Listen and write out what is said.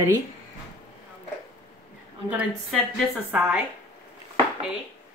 Ready? I'm gonna set this aside. Okay.